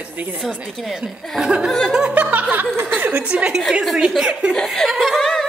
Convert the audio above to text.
とできないよね。そう、できないよね。内弁慶すぎ。